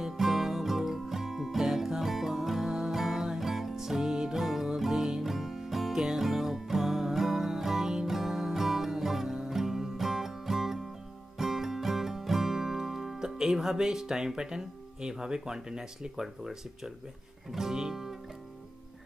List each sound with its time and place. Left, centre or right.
0.0 s music: centre